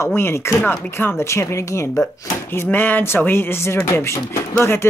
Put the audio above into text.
Win. He could not become the champion again, but he's mad, so this is his redemption. Look at this.